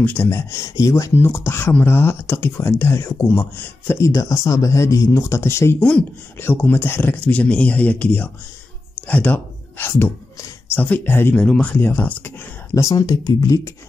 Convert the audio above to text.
المجتمع، هي واحد النقطة حمراء تقف عندها الحكومة، فإذا أصاب هذه النقطة شيء الحكومة تحركت بجميع هياكلها. هذا حفظه صافي، هذه معلومة خليها في راسك. La santé publique.